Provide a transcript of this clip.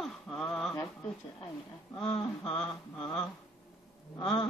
来，肚子按一按。